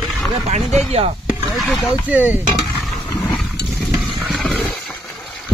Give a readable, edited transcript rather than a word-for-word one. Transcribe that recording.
ଏବେ ପାଣି ଦେଇଦିଅ। ଦଉଛି ଦଉଛି।